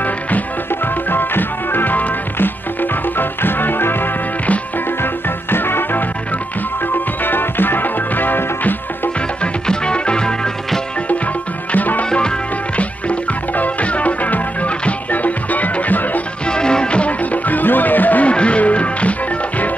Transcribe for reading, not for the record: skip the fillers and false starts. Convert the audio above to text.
Unit Voodoo.